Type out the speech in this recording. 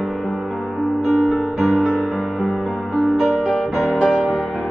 (no speech)